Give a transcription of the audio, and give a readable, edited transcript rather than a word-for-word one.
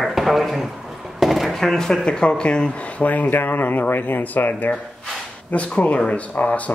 I can fit the Coke in laying down on the right hand side there. This cooler is awesome.